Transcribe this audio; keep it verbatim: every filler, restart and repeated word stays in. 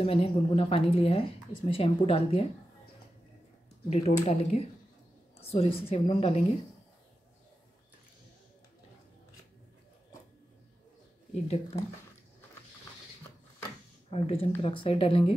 मैंने गुनगुना पानी लिया है, इसमें शैम्पू डाल दिया है, डिटॉल डालेंगे, सॉरी सेवलॉन डालेंगे एक ढक्कन, हाइड्रोजन पेरोक्साइड डालेंगे।